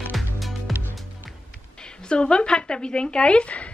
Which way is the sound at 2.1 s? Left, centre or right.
Centre.